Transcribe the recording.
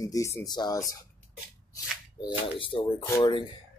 Decent size. Yeah, it's still recording.